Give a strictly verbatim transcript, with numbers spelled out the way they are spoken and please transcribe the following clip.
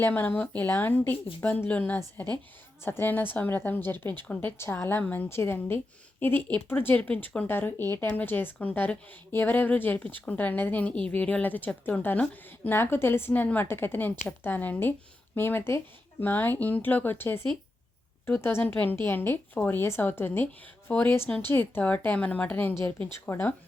ఇలా మనము ఎలాంటి ఇబ్బందులు ఉన్నా సరే సత్యనారాయణ స్వామి వ్రతం జరిపించుకుంటే చాలా మంచిదండి. ఇది ఎప్పుడు జరిపించుకుంటారు, ఏ టైంలో చేసుకుంటారు, ఎవరెవరు జరిపించుకుంటారు అనేది నేను ఈ వీడియోలో అయితే చెప్తూ ఉంటాను. నాకు తెలిసిన మట్టుకైతే నేను చెప్తానండి. మేమైతే మా ఇంట్లోకి వచ్చేసి two thousand twenty అండి, ఫోర్ ఇయర్స్ అవుతుంది. ఫోర్ ఇయర్స్ నుంచి థర్డ్ టైం అనమాట నేను జరిపించుకోవడం.